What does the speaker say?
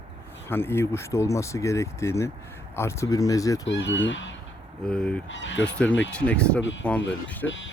Hani iyi kuşta olması gerektiğini, artı bir meziyet olduğunu göstermek için ekstra bir puan vermişler.